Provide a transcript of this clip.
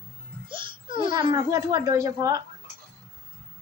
นี่ทำมาเพื่อทวดโดยเฉพาะ